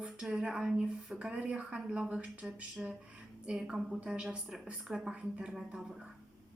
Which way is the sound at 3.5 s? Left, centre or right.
Right.